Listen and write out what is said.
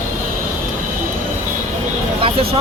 মাছের।